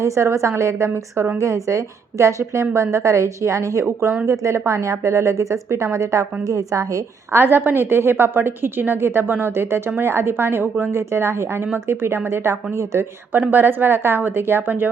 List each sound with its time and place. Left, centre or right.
0.0 s a woman's voice: right
7.3 s a woman's voice: right
13.5 s a woman's voice: right